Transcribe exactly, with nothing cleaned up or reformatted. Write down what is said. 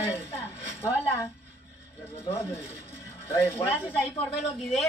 Hola. Gracias ahí por ver los videos.